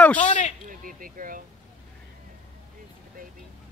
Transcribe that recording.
Punt it. You want to be a big girl. I didn't see the baby.